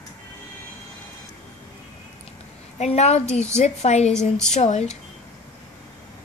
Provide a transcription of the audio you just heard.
And now the zip file is installed.